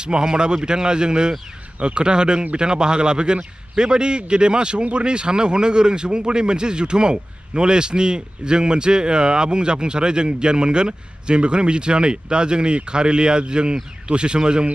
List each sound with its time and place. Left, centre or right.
0.2 s a man's voice: right